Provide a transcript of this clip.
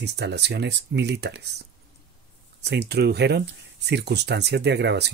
Instalaciones militares. Se introdujeron circunstancias de agravación.